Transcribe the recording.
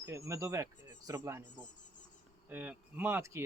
Медовик зроблений був. Матки.